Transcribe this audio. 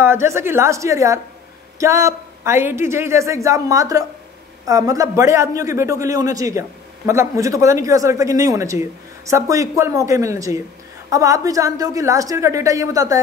जैसा कि last year यार, क्या IIT JEE जैसे एग्जाम मात्र मतलब बड़े आदमियों के बेटों के लिए होना चाहिए क्या? मतलब मुझे तो पता नहीं क्यों ऐसा लगता है कि नहीं होना चाहिए, सबको इक्वल मौके मिलने चाहिए। अब आप भी जानते हो कि लास्ट ईयर का डेटा ये बताता है।